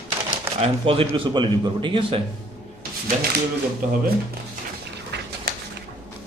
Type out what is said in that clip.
এখন positive superlative করবো, ঠিক আছে? দেখো কীভাবে করতে হবে।